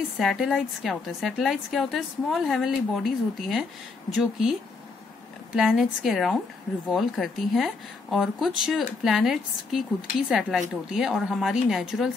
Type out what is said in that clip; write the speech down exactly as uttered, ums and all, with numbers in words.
Satellites क्या होता है? सैटेलाइट्स क्या होता है? Small heavenly bodies होती हैं जो कि प्लैनेट्स के अराउंड रिवॉल्व करती हैं और कुछ प्लैनेट्स की खुद की सैटेलाइट होती है और हमारी नेचुरल।